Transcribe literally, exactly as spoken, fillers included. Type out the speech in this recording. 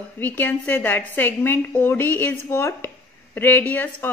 We can say that segment O D is what? Radius.